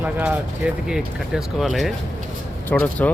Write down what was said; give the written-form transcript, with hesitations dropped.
అలాగా చేతికి కట్టేసుకోవాలి, చూడొచ్చు.